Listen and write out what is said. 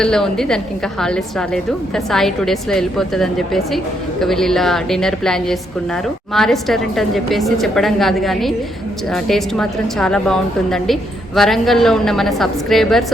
లో ఉంది, దానికి ఇంకా హాలిడేస్ రాలేదు. ఇంకా సాయి 2 డేస్లో వెళ్ళిపోతుంది అని చెప్పేసి ఇంకా వీళ్ళు ఇలా డిన్నర్ ప్లాన్ చేసుకున్నారు. మా రెస్టారెంట్ అని చెప్పేసి చెప్పడం కాదు కానీ టేస్ట్ మాత్రం చాలా బాగుంటుందండి. వరంగల్లో ఉన్న మన సబ్స్క్రైబర్స్.